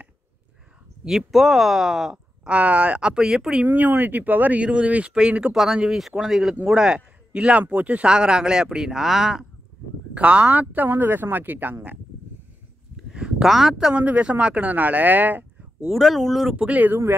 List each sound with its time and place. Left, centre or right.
1.0 s speech: centre
2.4 s speech: right
3.6 s speech: right; by 5.5 s centre
5.5 s a man's voice: centre
10.1 s speech: right
13.1 s a sound: centre
13.5 s speech: centre
13.9 s speech: right
15.9 s speech: centre
16.5 s speech: right